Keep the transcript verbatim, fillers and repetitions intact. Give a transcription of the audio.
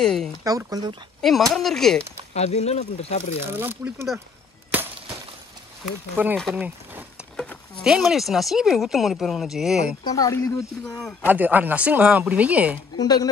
நவரு கொஞ்சம். ஏய் மகரந்த இருக்கு. அது என்ன பண்ற, சாப்பிடுறியா? அதெல்லாம் புளிக்கும்டா. பொறுமையா பொறுமையா. தேன்மலை வச்சு நசுங்கி போய் ஊத்த மொழி பெரும் மனோஜ். அடியில் இது வச்சிருக்கான். அது அது நசுங்கமா அப்படி வையே. குண்டா.